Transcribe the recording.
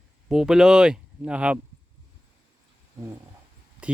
ปลูกไปเลยนะครับ